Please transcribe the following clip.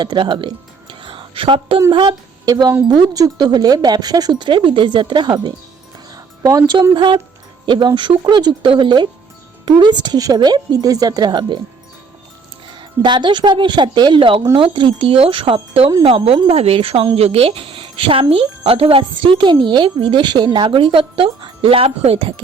যাত্রা হবে। সপ্তম ভাব এবং বুধ যুক্ত হলে ব্যবসা সূত্রে বিদেশ যাত্রা হবে। পঞ্চম ভাব এবং শুক্র যুক্ত হলে ট্যুরিস্ট হিসেবে বিদেশ যাত্রা হবে। দ্বাদশ ভাবের সাথে লগ্ন, তৃতীয়, সপ্তম, নবম ভাবের সংযোগে স্বামী অথবা স্ত্রীকে নিয়ে বিদেশে নাগরিকত্ব লাভ হয়ে থাকে।